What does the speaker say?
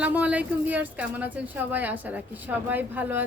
আসসালামু আলাইকুম ভিউয়ার্স, কেমন আছেন সবাই? আশা রাখি সবাই ভালো।